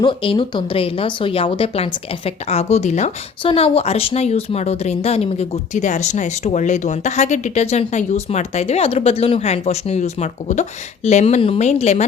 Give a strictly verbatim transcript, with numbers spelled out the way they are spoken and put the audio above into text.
ಏನೂ ತೊಂದರೆ ಇಲ್ಲ. ಸೊ ಯಾವುದೇ ಪ್ಲಾಂಟ್ಸ್ಗೆ ಎಫೆಕ್ಟ್ ಆಗೋದಿಲ್ಲ. ಸೊ ನಾವು ಅರಿಶಿನ ಯೂಸ್ ಮಾಡೋದ್ರಿಂದ ನಿಮಗೆ ಗೊತ್ತಿದೆ ಅರಿಶಿನ ಎಷ್ಟು ಒಳ್ಳೆಯದು ಅಂತ. ಹಾಗೆ ಡಿಟರ್ಜೆಂಟ್ನ ಯೂಸ್ ಮಾಡ್ತಾ ಇದ್ದೀವಿ, ಅದ್ರ ಬದಲು ನೀವು ಹ್ಯಾಂಡ್ ವಾಶ್ನು ಯೂಸ್ ಮಾಡ್ಕೋಬೋದು. Lemon, main lemon.